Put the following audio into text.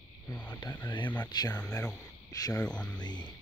Oh, I don't know how much that'll show on the